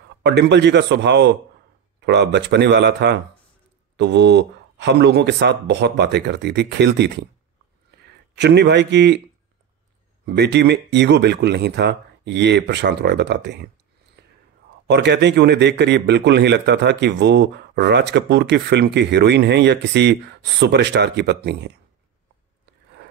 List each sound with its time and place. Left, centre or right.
0.2 s a man's voice: right
10.2 s a man's voice: right
14.2 s whispering: right
14.9 s a man's voice: right